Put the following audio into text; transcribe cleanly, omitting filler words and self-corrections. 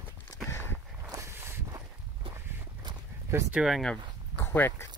Just doing a quick